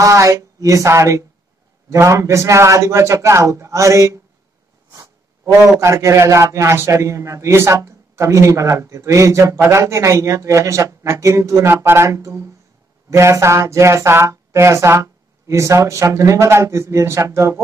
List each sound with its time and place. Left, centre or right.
0.0 s a man's voice: right
5.8 s a man's voice: right